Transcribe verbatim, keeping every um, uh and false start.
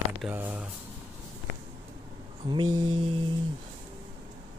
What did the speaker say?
Ada mie.